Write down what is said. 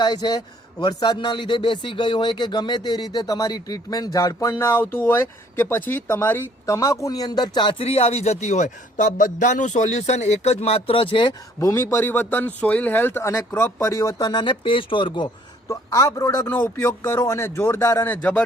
છે, વરસાદના લીધે બેસી ગઈ હોય કે ગમે તે રીતે તમારી ટ્રીટમેન્ટ ઝાડ પણ ના આવતું હોય કે પછી તમારી તમાકુની અંદર ચાચરી આવી જતી હોય, તો આ બધાનું સોલ્યુશન એક જ માત્ર છે, ભૂમિ પરિવર્તન, સોઇલ હેલ્થ અને ક્રોપ પરિવર્તન અને પેસ્ટ ઓર્ગો. તો આ પ્રોડક્ટનો ઉપયોગ કરો અને જોરદાર અને જબરદસ્ત.